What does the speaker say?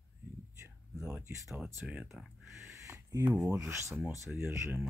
Видите, золотистого цвета. И вот же само содержимое.